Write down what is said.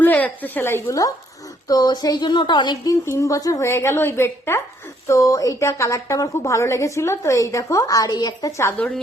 খুলে যাচ্ছে সেলাইগুলো, তো সেই জন্য ওটা অনেকদিন 3 বছর হয়ে গেল ওই বেডটা। তো এইটা কালারটা আমার খুব ভালো লেগেছিল। তো এই দেখো, আর এই একটা চাদর।